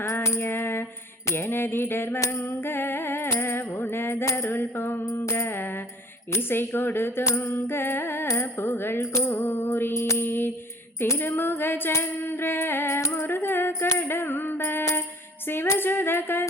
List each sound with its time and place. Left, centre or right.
0.0 s music: left
0.3 s music: left
2.1 s a sound: left
2.4 s music: left
9.9 s mantra: left
10.2 s music: left